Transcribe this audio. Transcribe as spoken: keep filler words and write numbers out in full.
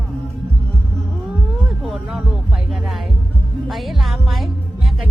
โอ้ยโผดนอลูกไปก็ได้ ไปลาไป แม่ก็